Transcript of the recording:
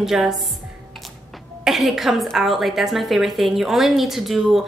And it comes out. Like, that's my favorite thing. You only need to do